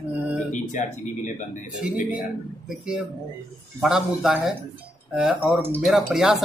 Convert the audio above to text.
जो 3-4 चीनी मिलें बंद हैं इधर उत्तरी बिहार चीनी मिल में। देखिए बड़ा मुद्दा है और मेरा प्रयास।